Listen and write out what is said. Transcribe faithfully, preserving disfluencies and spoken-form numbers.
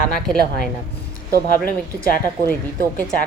না খেলে হয় না। তো ভাবলাম একটু চাটা করে দিই, তো ওকে চা।